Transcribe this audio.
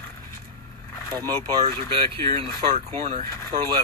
All Mopars are back here in the far corner, far left.